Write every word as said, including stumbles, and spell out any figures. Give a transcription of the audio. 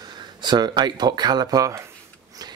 So eight pot caliper.